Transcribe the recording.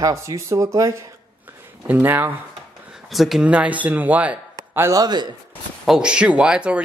House used to look like, and now it's looking nice and white. I love it. Oh shoot, Wyatt's already